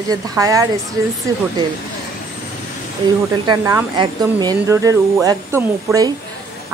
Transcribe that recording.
যে ধায়া residency hotel, এই হোটেলটার নাম একদম মেন রোডের একদম উপরেই।